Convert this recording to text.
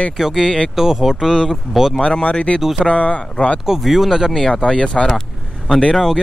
क्योंकि एक तो होटल बहुत मारा मारी थी, दूसरा रात को व्यू नज़र नहीं आता, ये सारा अंधेरा हो गया।